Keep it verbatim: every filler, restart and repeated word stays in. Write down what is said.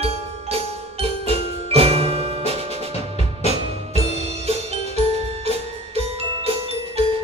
(no speech)